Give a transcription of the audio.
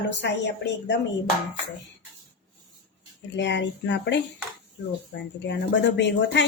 બાલુશાહી આપણે એકદમ એ બનશે. એટલે આ રીતના આપણે લોટ બાંધી લેવાનો, બધો ભેગો થાય.